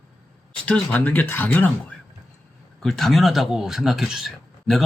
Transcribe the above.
스트레스 받는 게 당연한 거예요. 그걸 당연하다고 생각해 주세요. 내가.